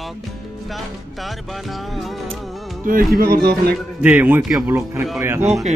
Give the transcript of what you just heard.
তুই কিবা করতো ওখানে? দে, মই কিবা ব্লগ খানে করে আছো। ওকে।